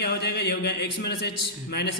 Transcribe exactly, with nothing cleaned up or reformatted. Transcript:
क्या हो जाएगा, ये हो गया x minus h minus.